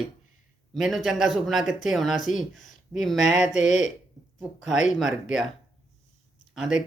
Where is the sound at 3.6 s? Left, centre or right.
Left.